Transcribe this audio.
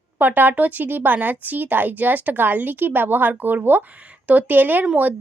Potato chilli বানাচ্ছি, তাই just গার্লিকই ব্যবহার করব। তো তেলের মধ্যে।